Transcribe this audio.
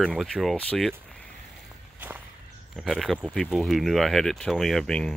And let you all see it. I've had a couple people who knew I had it tell me I've been